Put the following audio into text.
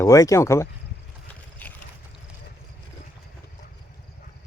હોય કેમ ખબર?